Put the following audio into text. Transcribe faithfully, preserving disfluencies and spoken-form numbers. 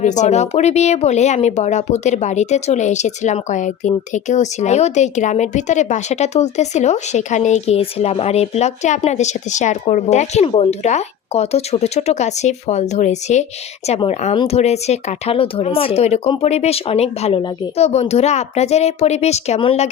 বড় আপুর বিয়ে বলে আমি বড় আপুদের বাড়িতে চলে এসেছিলাম, কয়েকদিন থেকেও ছিলাম। ওদের গ্রামের ভিতরে বাসাটা তুলতেছিল, সেখানেই গিয়েছিলাম। আর এই ব্লগটি আপনাদের সাথে শেয়ার করব। দেখেন বন্ধুরা, কত ছোট ছোট গাছে ফল ধরেছে, যেমন আম ধরেছে, কাঁঠালও ধরেছে। আমার তো এরকম পরিবেশ অনেক ভালো লাগে। তো বন্ধুরা, আপনাদের এই পরিবেশ কেমন লাগে?